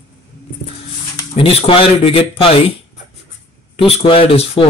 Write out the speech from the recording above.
When you square it, you get pi. 2 squared is 4.